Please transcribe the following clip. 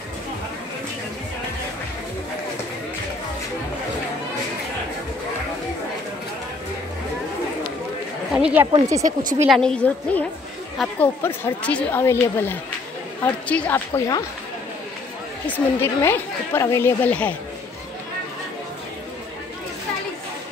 यानी कि आपको नीचे से कुछ भी लाने की ज़रूरत नहीं है, आपको ऊपर हर चीज़ अवेलेबल है। हर चीज़ आपको यहाँ इस मंदिर में ऊपर अवेलेबल है।